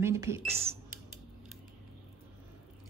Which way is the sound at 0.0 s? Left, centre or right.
Centre.